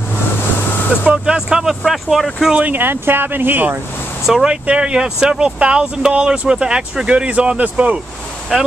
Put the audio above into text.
This boat does come with freshwater cooling and cabin heat. Sorry. So right there you have several thousand dollars worth of extra goodies on this boat. And